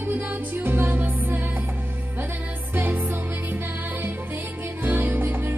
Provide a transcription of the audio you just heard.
Without you by my side. But then I spent so many nights thinking how you did me.